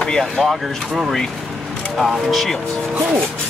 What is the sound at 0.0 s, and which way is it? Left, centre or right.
Speech, centre.